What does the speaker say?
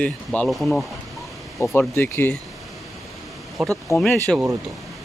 ভালো কোনো অফার দেখে হঠাৎ কমে এসে পড়ে তো।